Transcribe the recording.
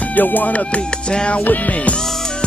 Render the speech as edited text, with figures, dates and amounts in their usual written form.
You wanna be down with me?